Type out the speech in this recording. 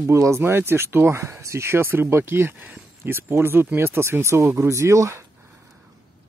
Было, знаете, что сейчас рыбаки используют вместо свинцовых грузил?